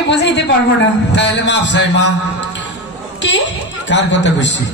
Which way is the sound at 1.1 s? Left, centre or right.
Left.